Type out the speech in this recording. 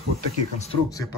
Вот такие конструкции.